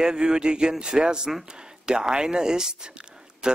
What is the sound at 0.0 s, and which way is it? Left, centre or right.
Speech, centre.